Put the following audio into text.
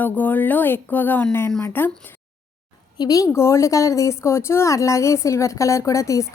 గోల్డ్లో ఎక్కువగా ఉన్నాయన్నమాట. ఇవి గోల్డ్ కలర్ తీసుకోవచ్చు, అట్లాగే సిల్వర్ కలర్ కూడా తీసుకోవచ్చు.